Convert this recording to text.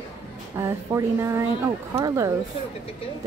49. Oh, Carlos.